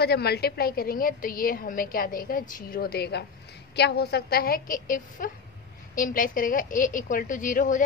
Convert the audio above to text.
जब मल्टीप्लाई करेंगे तो ये हमें क्या देगा, जीरो देगा। क्या हो सकता है कि if implies करेगा a equal to 0 हो जाए।